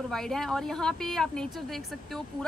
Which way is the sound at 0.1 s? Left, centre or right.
Centre.